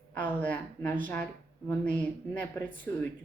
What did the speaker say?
Але, на жаль, вони не працюють.